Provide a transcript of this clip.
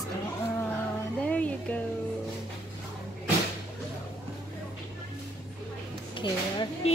There you go. Okay, we're here.